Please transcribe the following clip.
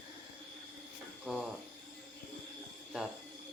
ก็ จัด